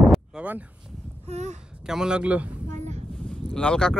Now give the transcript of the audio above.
বাবান, কেমন লাগলো লাল কাঁকড়া?